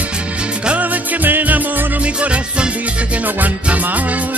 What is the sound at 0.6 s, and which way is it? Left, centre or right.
Music, right.